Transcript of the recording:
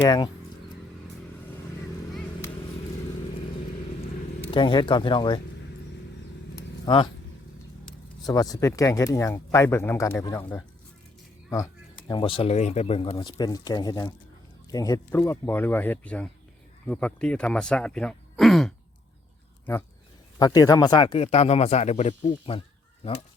งเห็ดก่อนพี่น้องเอ้ย ฮะ สวัสดี สิเป็นแกงเห็ดอีหยัง ไปเบิ่งนำกันเด้อพี่น้องเด้อ เนาะ ยังบ่เฉลย ไปเบิ่งก่อนว่าสิเป็นแกงเห็ดหยัง แกงเห็ดปลวกบ่ หรือว่าเห็ดอีหยัง ดูผักติ้วธรรมชาติพี่น้อง เนาะ ผักติ้วธรรมชาติคือตามธรรมชาติเด้อ บ่ได้ปลูกมันเนาะ